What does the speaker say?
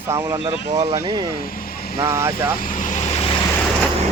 స్వాములందరూ పోవాలని నా ఆశ.